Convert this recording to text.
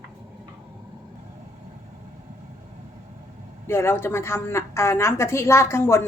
เดี๋ยวเราจะมาทำน้ำกะทิราดข้างบน